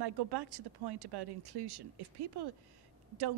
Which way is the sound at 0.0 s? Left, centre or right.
Right.